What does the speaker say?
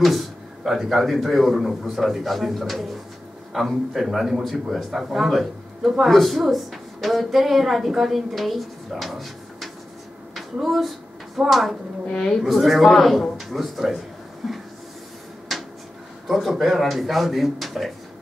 Plus radical din 3 ori 1 plus radical din 3. Am terminat de mulțit cu ăsta, cu amândoi. După aia plus 3 radical din 3. Da. Plus 4. Ei, plus 3 ori 1 plus 3. Totul pe radical din 3.